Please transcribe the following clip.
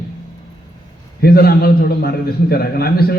हे जर आम्हाला थोडं मार्गदर्शन करा, कारण आम्ही सगळे.